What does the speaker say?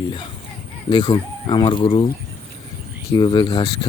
দেখুন আমার গরু কিভাবে ঘাস খায়।